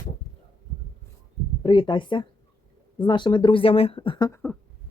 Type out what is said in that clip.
Привітайся з нашими друзями.